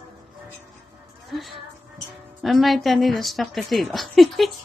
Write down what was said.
Mamai te Anita, stop te tilo.